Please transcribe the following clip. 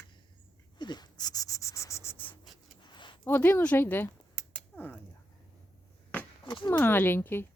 Іди. Один уже йде. А, я. Маленький.